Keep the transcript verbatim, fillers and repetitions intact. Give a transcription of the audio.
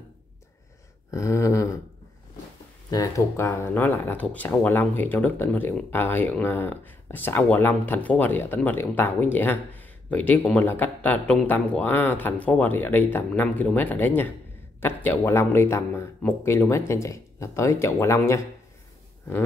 À, nè, thuộc à, nói lại là thuộc xã Hòa Long, huyện Châu Đức, tỉnh Bà Rịa, à, huyện à, xã Hòa Long, thành phố Bà Rịa, tỉnh Bà Rịa Vũng Tàu quý anh chị ha. Vị trí của mình là cách à, trung tâm của thành phố Bà Rịa đi tầm năm ki lô mét là đến nha. Cách chợ Hòa Long đi tầm một ki lô mét nha anh chị, là tới chợ Hòa Long nha.